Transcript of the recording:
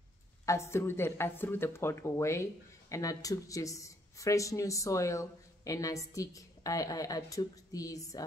I threw the pot away, and I took just fresh new soil, and I took these.